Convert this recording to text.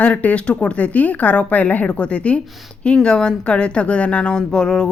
ಅಂದ್ರೆ ಟೇಸ್ಟು ಕೊಡ್ತೈತಿ, ಖಾರ ಉಪ್ಪ ಎಲ್ಲ ಹಿಡ್ಕೋತೈತಿ. ಹಿಂಗೆ ಒಂದು ಕಡೆ ತೆಗೆದ ನಾನು ಒಂದು ಬೌಲ್ ಒಳಗೆ.